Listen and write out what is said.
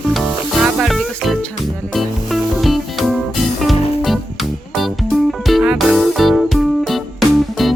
आभाळ बी कसलं छान झालं. आभाळ.